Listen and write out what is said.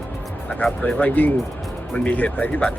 นะครับโดยเฉพาะยิ่งมันมีเหตุภัยพิบัติ